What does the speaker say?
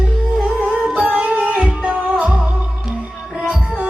ใบตอง ประค